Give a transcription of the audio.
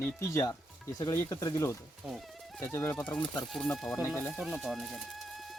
आणि PGR हे सगळं एकत्र दिलं होतं. हो. त्याच्या वेळापत्रकानुसार पूर्ण फवारणी केल्या. पूर्ण फवारणी केली.